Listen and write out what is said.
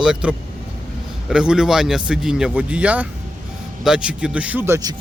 Електрорегулювання сидіння водія, датчики дощу, датчики.